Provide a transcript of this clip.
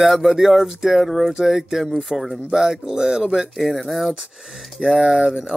That, but the arms can rotate, can move forward and back a little bit, in and out. You have an